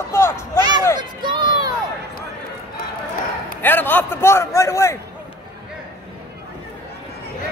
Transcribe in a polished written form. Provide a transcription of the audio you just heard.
Box, right away. Let's go! Adam, off the bottom, right away.